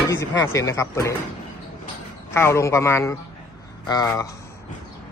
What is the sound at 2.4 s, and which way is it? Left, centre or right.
A man's voice, centre.